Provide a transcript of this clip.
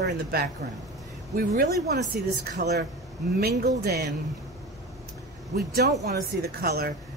In the background. We really want to see this color mingled in. We don't want to see the color.